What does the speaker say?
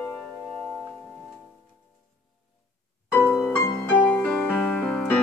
(no speech)